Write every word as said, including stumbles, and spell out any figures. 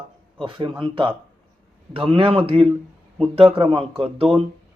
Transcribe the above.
असे म्हणतात. धमन्यामधील मुद्दा क्रमांक दोन.